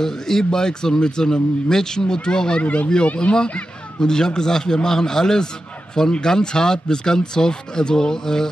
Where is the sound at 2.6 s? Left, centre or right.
Left; by 8.5 s centre.